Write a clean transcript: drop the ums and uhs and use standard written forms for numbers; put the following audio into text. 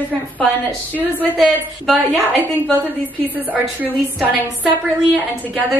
Different fun shoes with it. But yeah, I think both of these pieces are truly stunning separately and together.